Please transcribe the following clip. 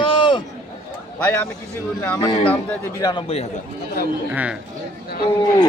ভাই, আমি কিছু বলি না, আমার দাম চাইছে 92,000। হ্যাঁ।